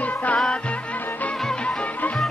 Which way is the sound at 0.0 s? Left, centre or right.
Left.